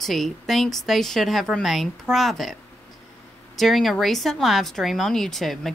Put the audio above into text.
Thinks they should have remained private. During a recent live stream on YouTube,